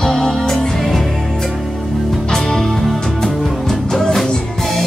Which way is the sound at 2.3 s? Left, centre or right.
Centre.